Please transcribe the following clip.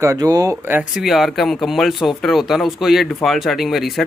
का जो XVR का मुकम्मल सॉफ्टवेयर होता है ना, उसको ये डिफ़ॉल्ट सेटिंग में रीसेट।